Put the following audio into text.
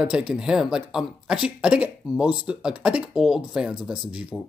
Taken him. Like, actually, I think most, like, I think old fans of SMG4.